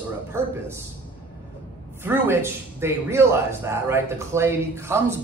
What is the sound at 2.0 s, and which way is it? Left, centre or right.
Speech, centre.